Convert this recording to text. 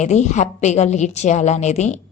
హ్యాపీగా లీడ్ చేయాలనేది.